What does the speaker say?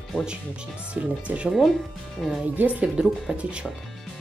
Очень-очень сильно тяжело, если вдруг потечет.